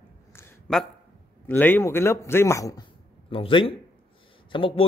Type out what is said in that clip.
Bác lấy một cái lớp giấy mỏng, mỏng dính, xong bác bôi.